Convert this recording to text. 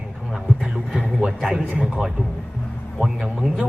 ข้างหลังทะลุถึงหัวใจเลยมึงคอยดู คนอย่างมึงอย